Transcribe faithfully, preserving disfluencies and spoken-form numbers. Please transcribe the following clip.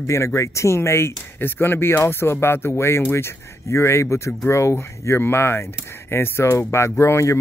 Being a great teammate. It's gonna be also about the way in which you're able to grow your mind. And so by growing your